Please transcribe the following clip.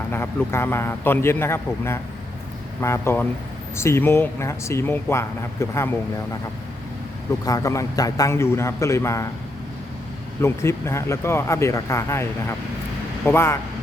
นะครับ ลูกค้ามาตอนเย็นนะครับผมนะ มาตอน4โมงนะฮะ4โมงกว่านะครับ เกือบ5โมงแล้วนะครับ ลูกค้ากำลังจ่ายตังค์อยู่นะครับ ก็เลยมา ลงคลิปนะฮะแล้วก็อัปเดตราคาให้นะครับ เพราะว่า